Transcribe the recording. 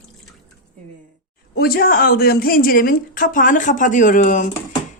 Evet. Ocağa aldığım tenceremin kapağını kapatıyorum.